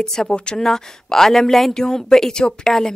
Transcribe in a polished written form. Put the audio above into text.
ቤተሰቦችና በዓለም ላይ እንዲሁም በኢትዮጵያ።